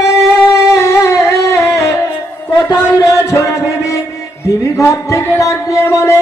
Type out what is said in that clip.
কোথায় রয়েছো রে বিবি? বিবি ঘর থেকে ডাক দিয়ে বলে,